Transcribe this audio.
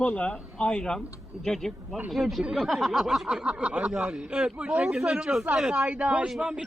Kola, ayran, cacık var mı? Cacık. Yok, yok, başka yok. Haydari. Evet, bu Bol şekilde içiyoruz. sarımsak, Evet. haydari. Konuşmam.